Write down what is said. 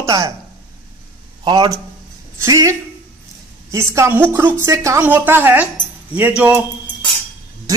होता है। और फिर इसका मुख्य रूप से काम होता है ये जो।